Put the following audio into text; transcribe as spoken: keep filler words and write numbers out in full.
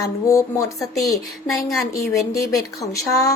ารวูบหมดสติในงานอีเวนต์ดีเบตของช่อง